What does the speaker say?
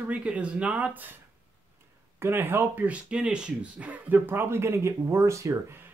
Rica is not going to help your skin issues. They're probably going to get worse here.